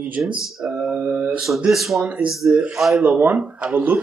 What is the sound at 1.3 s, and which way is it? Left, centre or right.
Speech, centre.